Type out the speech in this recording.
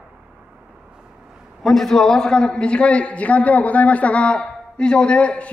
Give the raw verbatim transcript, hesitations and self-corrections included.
本日はわずかな短い時間ではございましたが、以上で。